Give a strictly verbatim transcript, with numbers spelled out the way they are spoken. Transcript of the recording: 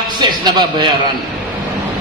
Taxes na babayaran.